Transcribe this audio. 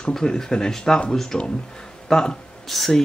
Completely finished. That was done. That C.